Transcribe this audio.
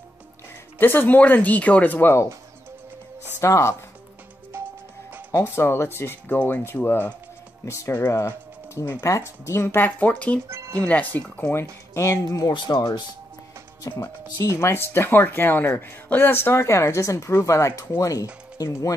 This is more than Decode as well. Stop. Also, let's just go into, Mr. Demon Packs. Demon Pack 14. Give me that secret coin. And more stars. Check my... Jeez, my star counter. Look at that star counter. It just improved by like 20 in one.